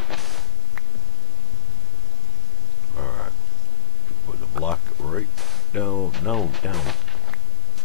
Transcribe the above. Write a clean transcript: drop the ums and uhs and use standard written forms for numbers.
Alright. Put the block right down. No, down.